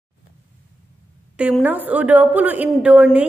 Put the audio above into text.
Timnas U20 Indonesia.